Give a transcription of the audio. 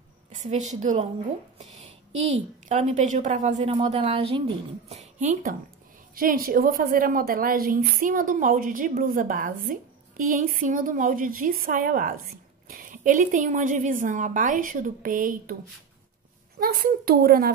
Esse vestido longo. E ela me pediu para fazer a modelagem dele. Então, gente, eu vou fazer a modelagem em cima do molde de blusa base e em cima do molde de saia base. Ele tem uma divisão abaixo do peito, na cintura, na